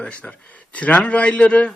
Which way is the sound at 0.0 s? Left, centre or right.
Left.